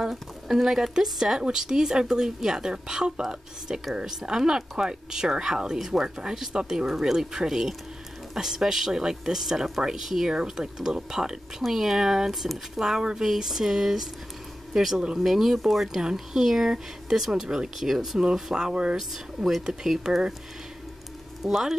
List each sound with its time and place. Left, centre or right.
0.0 s speech: centre
10.3 s speech: centre
11.6 s speech: centre
18.9 s speech: centre
19.6 s speech: right
21.4 s speech: centre